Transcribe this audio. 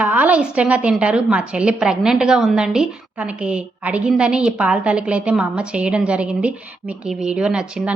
చాలా ఇష్టంగా తింటారు. మా చెల్లి ప్రెగ్నెంట్గా ఉందండి, తనకి అడిగిందని ఈ పాల తాలికలు అయితే మా అమ్మ చేయడం జరిగింది. మీకు ఈ వీడియో నచ్చిందని.